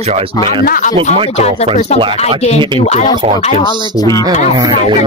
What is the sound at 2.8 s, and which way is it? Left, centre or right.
Speech, left.